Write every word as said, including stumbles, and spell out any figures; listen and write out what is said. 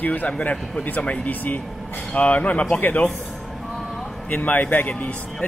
Use. I'm gonna have to put this on my E D C. Uh, not in my pocket though. In my bag at least.